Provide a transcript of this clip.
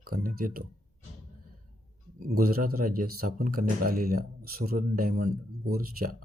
करण्यात येतो. गुजरात राज्यात स्थापन करण्यात आलेल्या सुरत डायमंड बोर्सच्या.